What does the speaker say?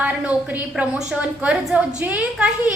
नोकरी, प्रमोशन, कर्ज, जे काही.